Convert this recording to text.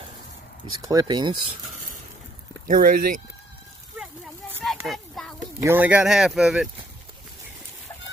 These clippings. Here, Rosie. Run, run, run, run, run, You only got half of it.